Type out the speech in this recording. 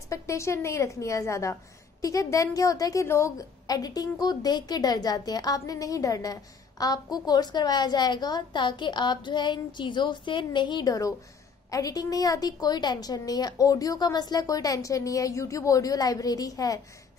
Expectation नहीं रखनी है ज़्यादा, ठीक है। Then क्या होता है कि लोग एडिटिंग को देख के डर जाते हैं। आपने नहीं डरना है, आपको कोर्स करवाया जाएगा ताकि आप जो है इन चीज़ों से नहीं डरो। एडिटिंग नहीं आती कोई टेंशन नहीं है, ऑडियो का मसला कोई टेंशन नहीं है, YouTube audio library है।